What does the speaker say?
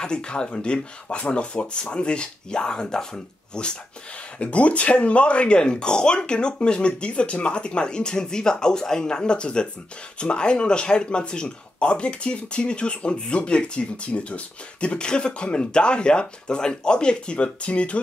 Radikal von dem, was man noch vor 20 Jahren davon wusste. Guten Morgen! Grund genug, mich mit dieser Thematik mal intensiver auseinanderzusetzen. Zum einen unterscheidet man zwischen objektiven Tinnitus und subjektiven Tinnitus. Die Begriffe kommen daher, dass ein objektiver Tinnitus